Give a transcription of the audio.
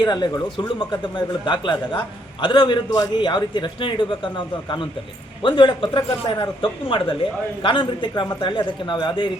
ಹಲ್ಲೆಗಳು, ಸುಳ್ಳು ಮೊಕದ್ದಮೆಗಳು ದಾಖಲಾದಾಗ ಅದರ ವಿರುದ್ಧವಾಗಿ ಯಾವ ರೀತಿ ರಕ್ಷಣೆ ನೀಡಬೇಕನ್ನೋ ಒಂದು ಕಾನೂನು ತರಲಿ. ಒಂದು ವೇಳೆ ಪತ್ರಕರ್ತ ಏನಾದ್ರು ತಪ್ಪು ಮಾಡಿದಲ್ಲಿ ಕಾನೂನು ರೀತಿ ಕ್ರಮ ತಗೊಳ್ಳಿ. ಅದಕ್ಕೆ ನಾವು ಯಾವುದೇ ರೀತಿ.